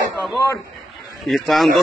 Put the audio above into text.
Por favor. Y están dos.